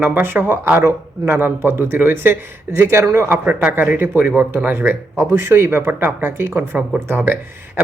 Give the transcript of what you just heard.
Number সহ আরও নানান পদ্ধতি রয়েছে, যে কারণেও আপনার টাকার রেটে পরিবর্তন আসবে। অবশ্যই এই ব্যাপারটা আপনাকেই কনফার্ম করতে হবে।